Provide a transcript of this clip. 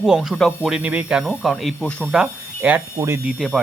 অংশটাও পড়ে নেবে। কেন? কারণ এই প্রশ্নটা অ্যাড করে দিতে পারে।